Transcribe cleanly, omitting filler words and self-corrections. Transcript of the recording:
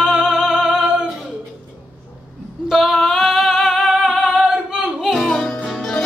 Dar valor.